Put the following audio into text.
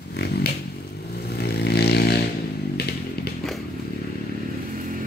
(no speech)